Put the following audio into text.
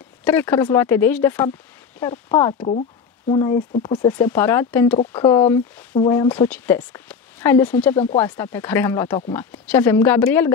Trei cărți luate de aici, de fapt chiar patru. Una este pusă separat pentru că voiam să o citesc. Haideți să începem cu asta pe care am luat-o acum. Și avem Gabriel.